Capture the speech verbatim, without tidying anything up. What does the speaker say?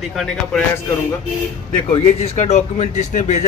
दिखाने का प्रयास करूंगा। देखो ये जिसका डॉक्यूमेंट जिसने भेजा।